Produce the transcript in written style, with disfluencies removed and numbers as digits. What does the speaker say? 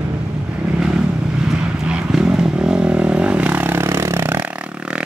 (no speech)